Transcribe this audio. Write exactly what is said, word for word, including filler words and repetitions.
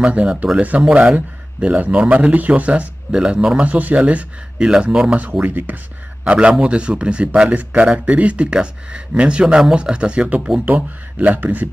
De naturaleza moral, de las normas religiosas, de las normas sociales y las normas jurídicas. Hablamos de sus principales características. Mencionamos hasta cierto punto las principales.